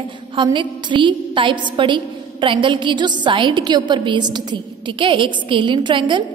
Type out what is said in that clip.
हमने 3 टाइप्स पढ़ी ट्रायंगल की जो साइड के ऊपर बेस्ड थी, ठीक है। एक स्केलिन ट्रायंगल,